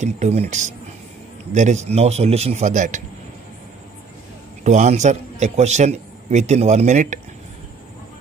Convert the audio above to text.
In 2 minutes. There is no solution for that. To answer a question within 1 minute.